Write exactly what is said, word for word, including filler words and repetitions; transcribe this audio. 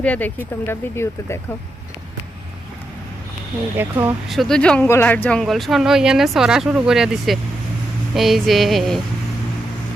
দেখি তোমরা ভিডিওতে দেখো। এই দেখো, শুধু জঙ্গল আর জঙ্গল। শোনো, ইয়ানে সরা শুরু করে দিছে। এই যে।